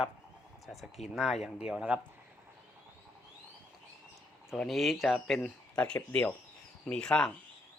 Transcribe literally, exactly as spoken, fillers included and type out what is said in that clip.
จะสกรีนหน้าอย่างเดียวนะครับ ตัวนี้จะเป็นตะเข็บเดี่ยวมีข้าง